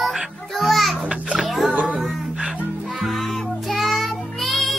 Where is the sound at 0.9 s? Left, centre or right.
Right.